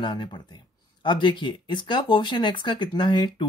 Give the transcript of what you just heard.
बनाने पड़ते हैं। अब देखिए इसका कोएफिशिएंट x का कितना है? 2।